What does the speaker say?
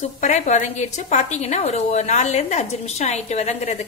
சூப்பராக இப்போ வதங்கிடுச்சு. பார்த்தீங்கன்னா ஒரு 4லேருந்து 5 நிமிஷம் ஆயிட்டு வதங்குறதுக்கு.